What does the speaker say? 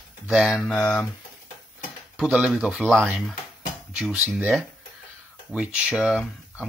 Then put a little bit of lime juice in there, which I'm